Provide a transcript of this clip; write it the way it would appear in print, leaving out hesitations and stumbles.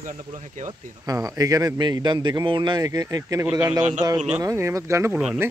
ගන්න පුළුවන් හැකියාවක් තියෙනවා. ඒ කියන්නේ මේ ඉඩම් දෙකම ඕන නම් එක්කෙනෙකුට ගන්න අවස්ථාවක් තියෙනවා නම් එහෙමත් ගන්න පුළුවන් නේ.